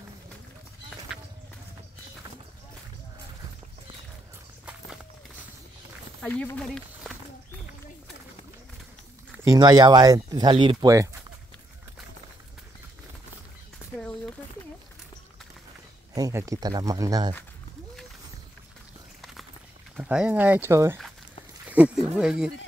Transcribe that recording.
Allí, pues, María. Y no allá va a salir, pues. Creo yo que sí, ¿eh? Ey, aquí está la manada. Ahí han hecho, ¿eh?